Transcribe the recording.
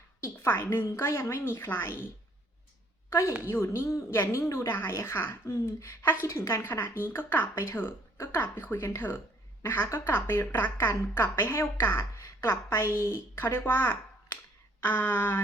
อีกฝ่ายหนึ่งก็ยังไม่มีใคร ก็อย่าอยู่นิ่ง อย่านิ่งดูดายอะค่ะ ถ้าคิดถึงกันขนาดนี้ก็กลับไปเถอะ ก็กลับไปคุยกันเถอะนะคะ ก็กลับไปรักกัน กลับไปให้โอกาส กลับไปเขาเรียกว่า